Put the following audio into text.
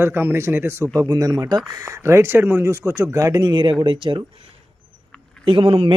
Combination అయితే సూపర్గా ఉందన్నమాట. రైట్ సైడ్ మనం చూసుకోవచ్చు, గార్డెనింగ్ ఏరియా కూడా ఇచ్చారు. ఇక మనం.